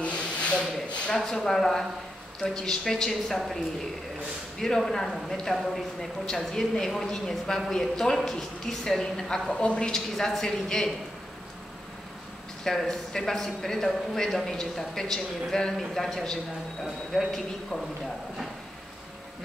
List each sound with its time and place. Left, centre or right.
0.0 s rub: left
1.1 s speech: centre
12.6 s speech: centre